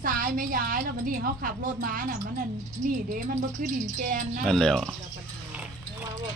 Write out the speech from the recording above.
ทรายแม่ยายแล้วบัดนี้เขาขับรถมาน่ะ มันนั่นนี่เด้มันบ่คือดินแกนนะ นั่นแล้ว เพราะว่า